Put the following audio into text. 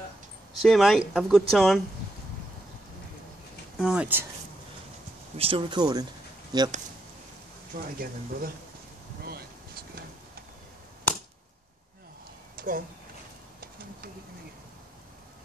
See you, mate. Have a good time. Right. We're still recording? Yep. Try it again then, brother. Right, let's go. Go on.